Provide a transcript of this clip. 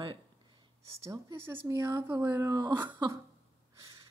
But still pisses me off a little.